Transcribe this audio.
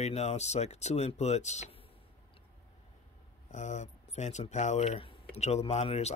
You know, it's like two inputs, phantom power, control the monitors.